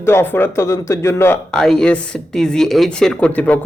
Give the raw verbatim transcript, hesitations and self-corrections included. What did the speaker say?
অপরাধ তদন্তের জন্য আইএসটিজিএইচ এর কর্তৃপক্ষ।